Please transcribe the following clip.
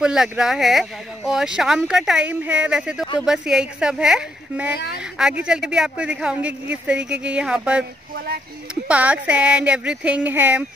लग रहा है और शाम का टाइम है वैसे तो बस यही सब है। मैं आगे चल के भी आपको दिखाऊंगी कि किस तरीके के यहाँ पर parks and everything है।